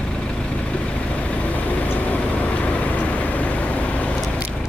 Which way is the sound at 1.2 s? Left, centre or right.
Left.